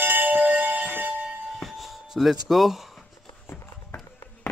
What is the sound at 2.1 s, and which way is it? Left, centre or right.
Speech, centre.